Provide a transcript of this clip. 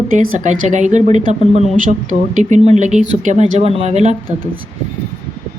ते सकाळच्या घाई गडबडीत आपण बनवू शकतो. टिफिन म्हणलं की सुक्या भाज्या बनवाव्या लागतातच.